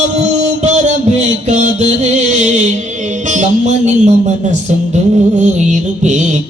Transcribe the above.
ನಾವು ಬರಬೇಕಾದರೆ ನಮ್ಮ ನಿಮ್ಮ ಮನಸ್ಸೊಂದು ಇರಬೇಕು.